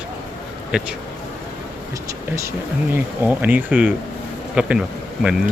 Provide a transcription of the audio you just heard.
H H H อันนี้โอ้อันนี้คือก็เป็นแบบเหมือน